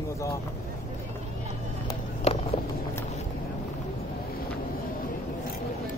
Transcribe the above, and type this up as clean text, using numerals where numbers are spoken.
Goes off.